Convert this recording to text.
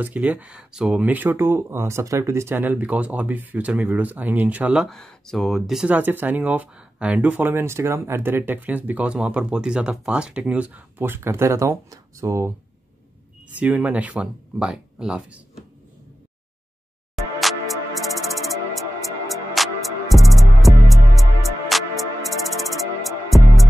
के लिए। So make sure to subscribe to this channel because और भी फ्यूचर में वीडियोस आएंगे इंशाल्लाह। So this is Asif signing off and do follow me on Instagram @techflames because वहाँ पर बहुत ही ज़्यादा fast tech news post करते रहता हूँ। So see you in my next one, bye, अल्लाह हाफिज़।